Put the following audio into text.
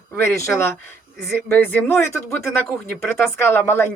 Вирішила зі мною тут бути на кухні, притаскала маленьку.